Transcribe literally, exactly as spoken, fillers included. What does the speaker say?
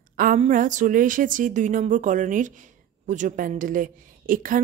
আমরা চলে এসেছি দুই নম্বর কলোনির পুজো প্যান্ডেলে। এখান।